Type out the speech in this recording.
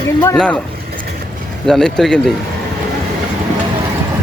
না না, যান ইফতারি কিনতেই।